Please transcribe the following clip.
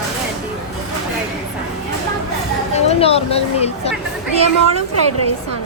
ഞങ്ങൾ normal meals. ദിയമോളും fried rice ആണ്.